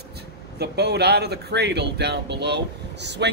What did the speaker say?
The boat out of the cradle down below, swing.